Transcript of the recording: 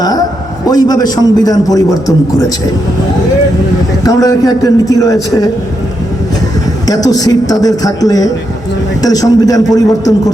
ওইভাবে সংবিধান পরিবর্তন করেছে। কারণ এখানে একটা নীতি রয়েছে, এত সিট তাদের থাকলে তাহলে সংবিধান পরিবর্তন।